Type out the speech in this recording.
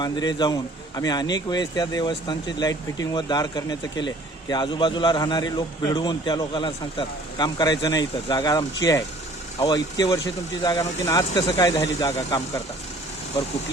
मांजरे जाऊन आम्ही अनेक वेळेस त्या देवस्थानची लाईट फिटिंग व दार करण्याचं केले. ते आजूबाजूला राहणारे लोक भिडवून त्या लोकांना सांगतात, काम करायचं नाही, इथं जागा आमची आहे. अहो, इतके वर्षे तुमची जागा नव्हती ना, आज कसं काय झाली जागा काम करता? पर कुठल्या